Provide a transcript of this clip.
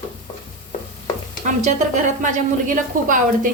आमच्या तर घरात माझ्या मुलगीला खूप आवडते.